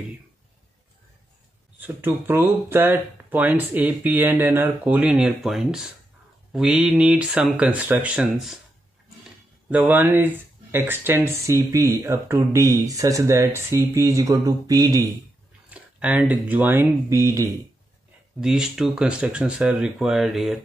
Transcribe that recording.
So to prove that points A, P and N are collinear points, we need some constructions. The one is extend CP up to D such that CP is equal to PD and join BD. These two constructions are required here.